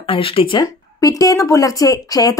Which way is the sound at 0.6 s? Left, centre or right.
Left.